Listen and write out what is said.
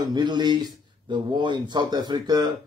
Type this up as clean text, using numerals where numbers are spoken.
in Middle East, the war in South Africa,